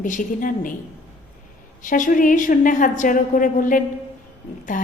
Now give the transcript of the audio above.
বেশি দিন আর নেই। শাশুড়ি শূন্যে হাত জড়ো করে বললেন, তা।